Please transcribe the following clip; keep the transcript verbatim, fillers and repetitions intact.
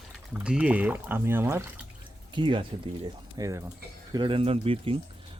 দিয়ে আমি আমার কী গাছে দিই দেখুন, এই দেখুন ফিলোডেন্ড্রন বিরকিং।